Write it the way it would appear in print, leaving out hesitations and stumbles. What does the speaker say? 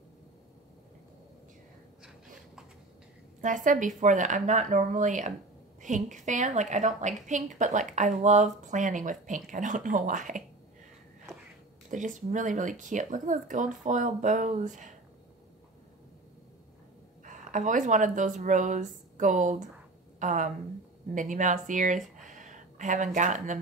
And I said before that I'm not normally a pink fan. Like, I don't like pink, but like I love planning with pink. I don't know why. They're just really, really cute. Look at those gold foil bows. I've always wanted those rose gold Minnie Mouse ears. I haven't gotten them.